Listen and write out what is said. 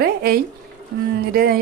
এই।